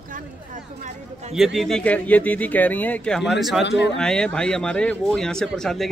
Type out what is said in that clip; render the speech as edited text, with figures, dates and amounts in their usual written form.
ये दीदी कह रही हैं कि हमारे साथ जो आए हैं भाई हमारे, वो यहाँ से प्रसाद लेके।